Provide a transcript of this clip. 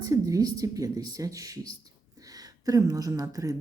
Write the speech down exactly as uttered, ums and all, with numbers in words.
двісті п'ятдесят шість. три множимо на три.